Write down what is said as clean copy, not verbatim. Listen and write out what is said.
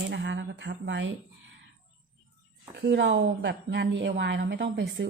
นะคะ แล้วก็ทับไว้ คือเราแบบงาน DIY เราไม่ต้องไปซื้อ